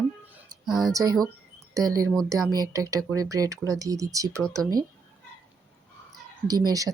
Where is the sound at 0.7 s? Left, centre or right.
Centre.